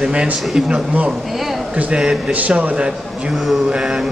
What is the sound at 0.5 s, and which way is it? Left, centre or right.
Speech, centre.